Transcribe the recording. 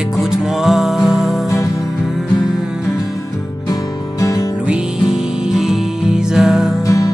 Écoute-moi, Louise.